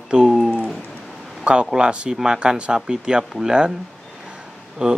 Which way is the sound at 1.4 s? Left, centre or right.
Right.